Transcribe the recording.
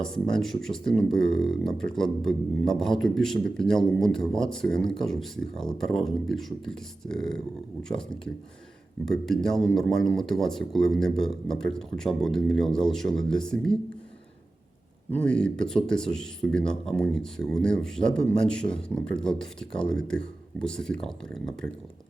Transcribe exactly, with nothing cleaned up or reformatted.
Меншу частину би, наприклад, би набагато більше би підняло мотивацію, я не кажу всіх, але переважно більшу кількість е, учасників би підняло нормальну мотивацію, коли вони би, наприклад, хоча б один мільйон залишили для сім'ї, ну і п'ятсот тисяч собі на амуніцію. Вони вже би менше, наприклад, втікали від тих бусифікаторів, наприклад.